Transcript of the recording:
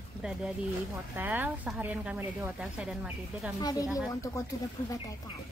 Berada di hotel, seharian kami ada di hotel, saya dan Matilde, kami istirahat. I really Want to go to the pool, but I can't.